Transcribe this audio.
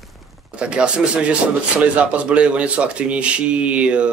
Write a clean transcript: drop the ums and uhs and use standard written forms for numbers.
Tak já si myslím, že jsme celý zápas byli o něco aktivnější.